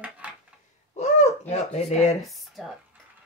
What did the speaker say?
Woo! Yep, they did. Stuck.